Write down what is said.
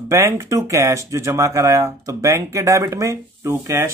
Bank to cash जो जमा कराया, तो बैंक के डेबिट में टू कैश।